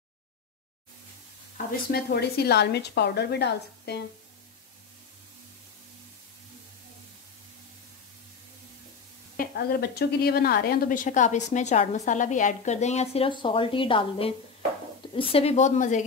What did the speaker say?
आप इसमें थोड़ी सी लाल मिर्च पाउडर भी डाल सकते हैं। अगर बच्चों के लिए बना रहे हैं तो बेशक आप इसमें चाट मसाला भी ऐड कर दें या सिर्फ सॉल्ट ही डाल दें, तो इससे भी बहुत मज़े के।